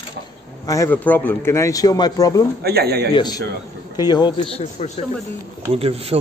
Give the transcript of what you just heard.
I have a problem. Can I show my problem? Yeah. Yes. Sure. Can you hold this for a second? Moet ik even filmen?